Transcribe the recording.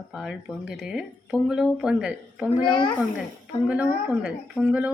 பால் பொங்குது. பொங்கலோ பொங்கல், பொங்கலோ பொங்கல், பொங்கலோ பொங்கல், பொங்கலோ.